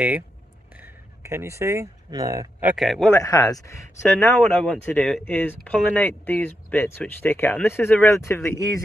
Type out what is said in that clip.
Can you see? No. Okay, well it has. So now what I want to do is pollinate these bits which stick out. And this is a relatively easy